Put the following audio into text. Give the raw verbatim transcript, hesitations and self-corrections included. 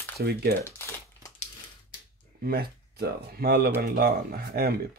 So we get Metal, Mallow and Lana, Ambipom.